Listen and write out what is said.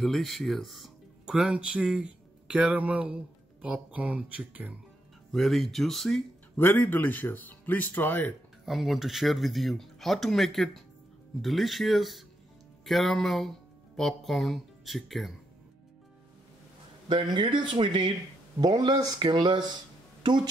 Delicious, crunchy caramel popcorn chicken. Very juicy, very delicious. Please try it. I'm going to share with you how to make it delicious caramel popcorn chicken. The ingredients we need: boneless, skinless, 2